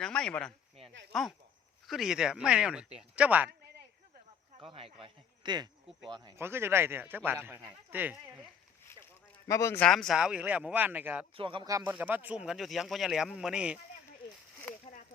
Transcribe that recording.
ยังไม่บ่นั่น แม่น เอ้า คือดีแท้ ไม้แนวนี่ จักบาท เขาให้ข่อย เต้ กูปอให้ ข่อยคือจักได้แท้ จักบาท ข่อยให้ เต้ มาเบิ่งสามสาวอีกแล้ว เมื่อวานนี่ก็ช่วงค่ำๆ เพิ่นก็มาซุ่มกันอยู่เถียงพ่อใหญ่แหลมมื้อนี้